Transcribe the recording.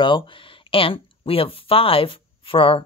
And we have 5 for our